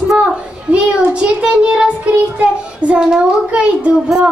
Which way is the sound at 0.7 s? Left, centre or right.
Centre.